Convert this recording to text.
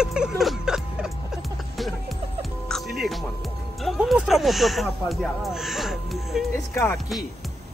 Se liga, mano. Vou mostrar o motor pra rapaziada. Esse carro aqui,